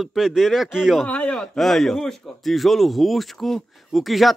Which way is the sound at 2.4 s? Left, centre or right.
Centre.